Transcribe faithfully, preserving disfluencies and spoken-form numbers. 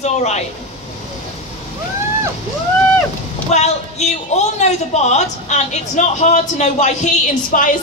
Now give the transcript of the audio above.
All right. Well, you all know the Bard, and it's not hard to know why he inspires.